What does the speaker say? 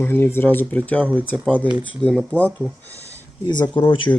Магніт зразу притягується, падає от сюди на плату і закорочує.